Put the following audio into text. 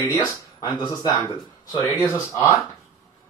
Radius and this is the angle. So radius is r.